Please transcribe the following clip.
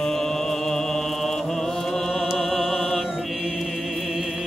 Аминь.